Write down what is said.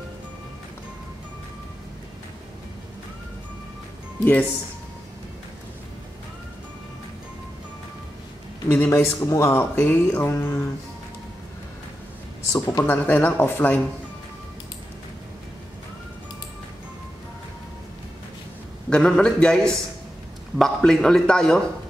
Yes. Minimize ko muna, okay. So, pupunta na tayo ng offline. Ganun ulit guys. Backplane ulit tayo.